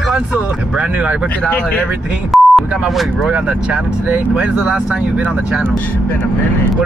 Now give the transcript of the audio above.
Console. Brand new. I whipped it out and everything. We got my boy Roy on the channel today. When's the last time you've been on the channel? It's been a minute. What